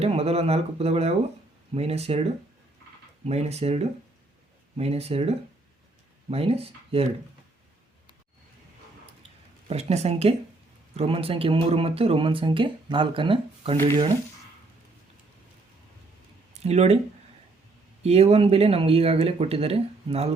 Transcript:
ಮೊದಲ ನಾಲ್ಕು ಪದಗಳು ಯಾವುವು? -2, -2, -2, -2. ಪ್ರಶ್ನೆ ಸಂಖ್ಯೆ ರೋಮನ್ ಸಂಖ್ಯೆ 3 ಮತ್ತು ರೋಮನ್ ಸಂಖ್ಯೆ 4ನ್ನು ಕಂಡುಹಿಡಿಯೋಣ. ಇಲ್ಲಿ ನೋಡಿ, ಎ ಒನ್ ಬೆಲೆ ನಮ್ಗೆ ಈಗಾಗಲೇ ಕೊಟ್ಟಿದ್ದಾರೆ. ನಾಲ್ಕು.